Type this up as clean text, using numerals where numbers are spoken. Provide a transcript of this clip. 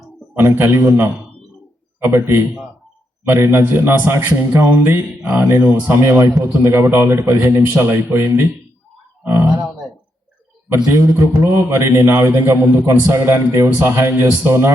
మనం కలిగి ఉన్నాం. కాబట్టి మరి నా సాక్ష్యం ఇంకా ఉంది. నేను సమయం అయిపోతుంది కాబట్టి ఆల్రెడీ 15 నిమిషాలు అయిపోయింది. మరి దేవుని కృపలో మరి నేను ఆ విధంగా ముందు కొనసాగడానికి దేవుడు సహాయం చేస్తూ ఉన్నాడు.